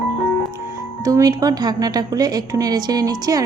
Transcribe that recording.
2 minute পর ঢাকনাটা খুলে একটু নেড়ে চেড়ে নিচ্ছি আর।